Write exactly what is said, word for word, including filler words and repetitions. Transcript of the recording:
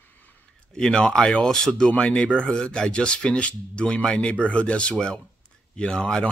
You know, I also do my neighborhood. I just finished doing my neighborhood as well. You know, I don't